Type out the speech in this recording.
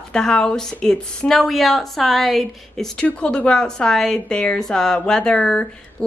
The house. It's snowy outside. It's too cold to go outside. There's a weather